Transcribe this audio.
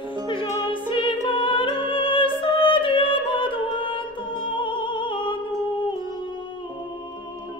Je suis.